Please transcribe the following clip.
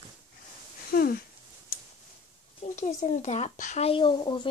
I think it's in that pile over.